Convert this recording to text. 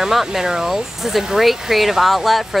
Fairmont Minerals. This is a great creative outlet for